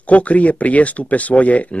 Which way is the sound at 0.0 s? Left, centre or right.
Left.